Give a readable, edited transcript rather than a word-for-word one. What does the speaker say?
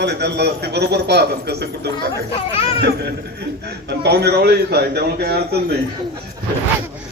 त्यांना ते बरोबर पाहतात कसं कुठं टाकायचं. आणि पाहुणे रावळे इथं आहे, त्यामुळे काही अडचण नाही.